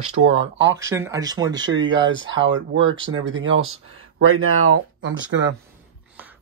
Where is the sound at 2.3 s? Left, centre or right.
Right.